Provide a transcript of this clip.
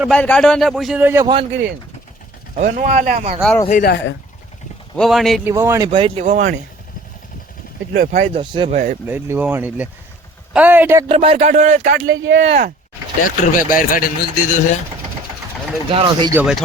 બહાર કાઢવાને પૂછી જોજે ફોન કરીને. હવે નો હાલે, આમાં ગારો થઈ જાય. વવાણી એટલી વવાણી ભાઈ, એટલી વવાણી, એટલો ફાયદો છે ભાઈ, એટલે એટલી વવાણી એટલે. એ ટ્રેક્ટર બહાર કાઢવાનું હોય તો કાઢ લેજે. ટ્રેક્ટર ભાઈ બહાર કાઢીને મૂકી દીધું છે. અંદર ગારો થઈ ગયો ભાઈ.